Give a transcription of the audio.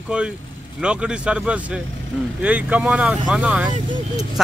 कोई नौकरी सर्विस है, यही कमाना और खाना है।